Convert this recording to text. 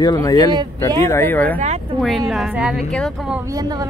La Nayeli, perdida ahí, vaya. Rato, o sea, me quedo como viendo.